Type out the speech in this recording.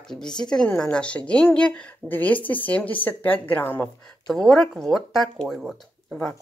Приблизительно на наши деньги 275 граммов. Творог вот такой вот.